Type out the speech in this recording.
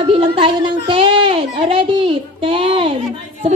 Bilang tayo ng 10. Already, 10. Sabi